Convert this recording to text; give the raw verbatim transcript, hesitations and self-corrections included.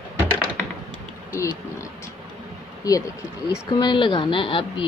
एक मिनट, ये देखिए इसको मैंने लगाना है। अब।